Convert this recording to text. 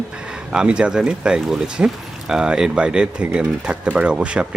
আমি যা জানি তাই বলেছি, এর বাইরে থেকে থাকতে পারে অবশ্যই আপনি।